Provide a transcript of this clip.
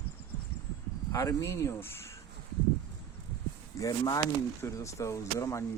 Arminiusz, Germanin, który został.